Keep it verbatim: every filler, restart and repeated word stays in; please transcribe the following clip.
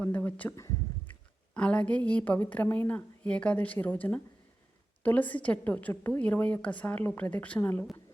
పొందవచ్చు. అలాగే ఈ పవిత్రమైన ఏకాదశి రోజున తులసి చెట్టు చుట్టూ ఇరవై ఒక్కసార్లు ప్రదక్షిణలు.